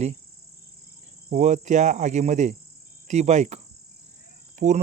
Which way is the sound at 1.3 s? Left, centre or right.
Right.